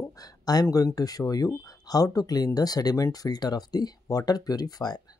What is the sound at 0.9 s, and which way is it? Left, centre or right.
Speech, left.